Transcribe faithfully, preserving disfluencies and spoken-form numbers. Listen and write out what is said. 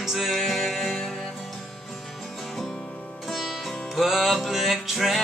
Public transit.